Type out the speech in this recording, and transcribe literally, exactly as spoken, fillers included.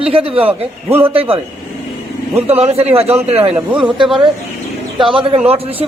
লিখে দেবে আমাকে। ভুল হতেই পারে, ভুল তো মানুষেরই হয়, যন্ত্রের হয় না। ভুল হতে পারে, তো আমাদেরকে not receive.